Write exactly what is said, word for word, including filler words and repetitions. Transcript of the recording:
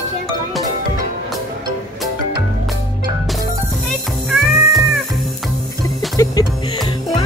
Can't find it. It's her!